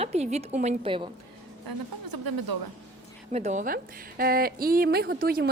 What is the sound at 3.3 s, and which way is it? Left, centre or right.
A woman's voice, right.